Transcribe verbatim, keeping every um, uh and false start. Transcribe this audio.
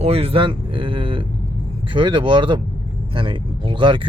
O yüzden e, köy de bu arada hani Bulgar.